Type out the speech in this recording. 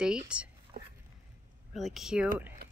Date. Really cute.